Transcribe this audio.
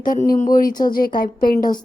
तर निंबोळीचं जे काय पेंड असतं.